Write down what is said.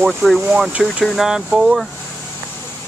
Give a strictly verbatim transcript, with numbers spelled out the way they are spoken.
Four three one, two two nine four.